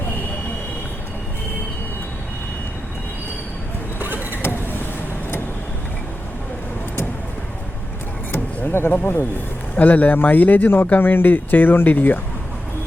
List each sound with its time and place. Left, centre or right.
4.0 s vehicle: right
8.7 s speech: left
9.7 s speech: left